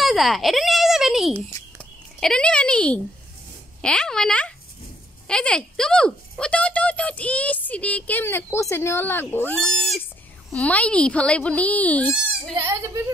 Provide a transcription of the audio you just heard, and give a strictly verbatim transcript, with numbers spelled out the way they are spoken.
যা, এটা নিয়ে যাবে নি, এটা নিবে নি। হ্যাঁ ময়না, এই যে তবু ও তো তো তো ইস রে কেমনে কোসে নেওয়া লাগবো, ইস মাইরি ফেলাইব নি।